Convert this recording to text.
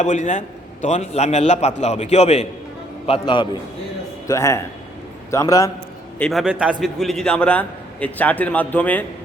বলি না, তখন লামে আল্লাহ পাতলা হবে। কি হবে? পাতলা হবে। তো হ্যাঁ, তো আমরা এইভাবে তাজবিদগুলি যদি আমরা এই চার্টের মাধ্যমে।